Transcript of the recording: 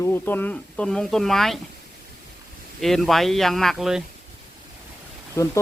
ดูต้นมงต้นไม้ เอ็นไหวอย่างหนักเลย ส่วนต้น